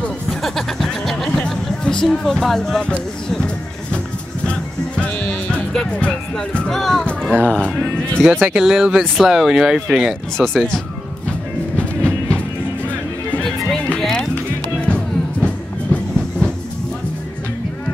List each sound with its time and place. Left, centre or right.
0.3 s music: centre
6.5 s speech: centre
8.2 s speech: centre
10.3 s speech: centre
11.2 s music: centre